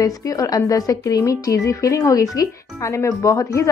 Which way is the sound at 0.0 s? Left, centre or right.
Left.